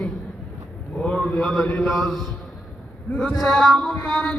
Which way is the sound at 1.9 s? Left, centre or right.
Centre.